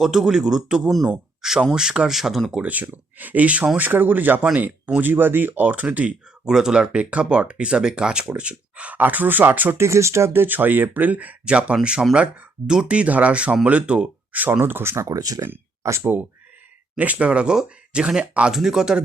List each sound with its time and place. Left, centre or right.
0.0 s speech: centre
2.6 s speech: right
6.4 s speech: centre
9.0 s speech: right
9.7 s speech: right
10.3 s speech: right
11.4 s speech: right
14.6 s speech: right
14.9 s speech: right
15.8 s speech: right
17.0 s speech: right; by 19.0 s centre